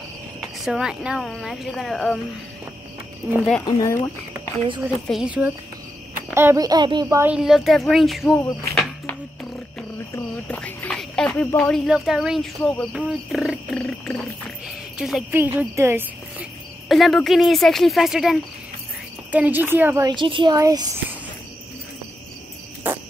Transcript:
So right now I'm actually gonna invent another one. This with a Facebook. Everybody loved that Range Rover. Everybody loved that Range Rover. Just like Facebook does. A Lamborghini is actually faster than a GTR, but a GTR is.